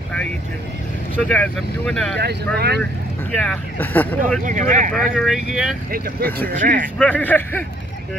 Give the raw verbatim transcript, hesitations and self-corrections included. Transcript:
How you doing? So guys, I'm doing a burger. Yeah, doing, doing a burger right here. Take a picture of that. Cheeseburger.